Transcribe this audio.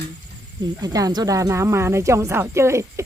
อาจารย์โซดาน้ำมาในจ้องสาวเจ้ย